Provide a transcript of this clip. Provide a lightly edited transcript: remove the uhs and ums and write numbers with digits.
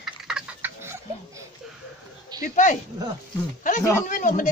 Pipay. Hala si Winwin, wa man.